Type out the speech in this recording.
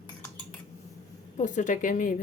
পোস্তটাকে আমি।